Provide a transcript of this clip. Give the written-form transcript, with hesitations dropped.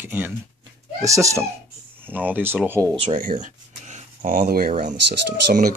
In the system. And all these little holes right here, all the way around the system. So I'm going to